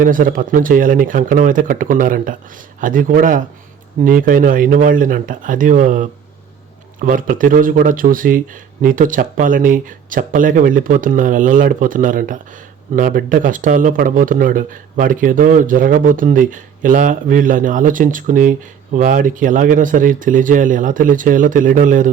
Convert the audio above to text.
సరే పతనం చేయాలని కంకణం అయితే కట్టుకున్నారంట. అది కూడా నీకైనా అయిన వాళ్ళేనంట. అది వారు ప్రతిరోజు కూడా చూసి నీతో చెప్పాలని చెప్పలేక వెళ్ళిపోతున్నారు, వెళ్ళలాడిపోతున్నారంట. నా బిడ్డ కష్టాల్లో పడబోతున్నాడు, వాడికి ఏదో జరగబోతుంది, ఇలా వీళ్ళని ఆలోచించుకుని వాడికి ఎలాగైనా సరే తెలియజేయాలి, ఎలా తెలియజేయాలో తెలియడం లేదు.